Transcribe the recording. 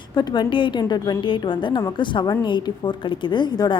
இப்போ 28 இன்ட்டு 28 வந்து நமக்கு 784 கிடைக்கிது. இதோட.